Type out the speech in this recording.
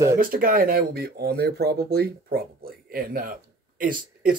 Mr. Guy and I will be on there probably. And it's